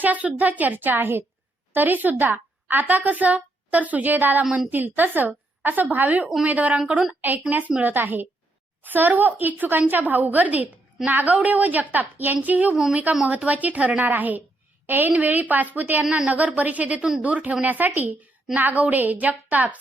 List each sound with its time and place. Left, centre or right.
0.0 s a woman's voice: right
4.4 s a woman's voice: centre
4.7 s a woman's voice: right
7.2 s a woman's voice: right
12.7 s a woman's voice: centre
13.2 s a woman's voice: right
16.0 s a woman's voice: centre
16.3 s a woman's voice: right
17.7 s a woman's voice: right